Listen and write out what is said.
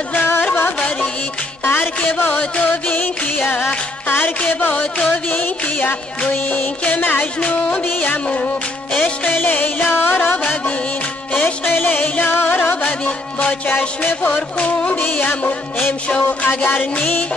زار باوری، هر که با تو وین کیه، هر که با تو وین کیه، بوین که مجنون بیمو، عشق لیلا را ببین، عشق لیلا را ببین، با چشم پرخون بیمو، امشو اگر نی.